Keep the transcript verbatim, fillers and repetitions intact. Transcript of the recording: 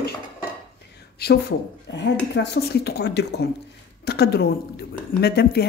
شوفوا هذيك la sauce اللي تقعد لكم، تقدروا مادام فيها.